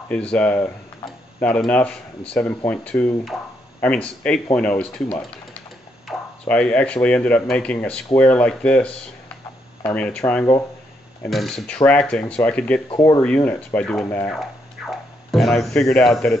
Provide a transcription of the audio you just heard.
is not enough, and 7.2, I mean 8.0 is too much. So I actually ended up making a square like this, I mean a triangle, and then subtracting so I could get quarter units by doing that. And I figured out that